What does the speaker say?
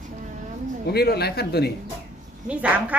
ผมมีรถหลายคันตัวนี้ มีสามคัน